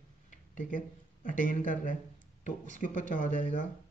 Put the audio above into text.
ठीक है, अटेन कर रहा है, तो उसके ऊपर चार्ज आएगा।